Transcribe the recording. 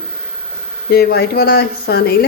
ये वाइट वाला हिस्सा नहीं।